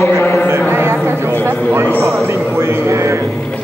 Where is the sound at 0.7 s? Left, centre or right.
Right.